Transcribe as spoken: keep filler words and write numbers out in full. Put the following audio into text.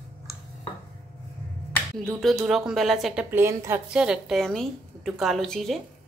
দুটো দুরকম বেলা আছে, একটা প্লেন থাকছে আর একটাই আমি একটু কালো জিরে।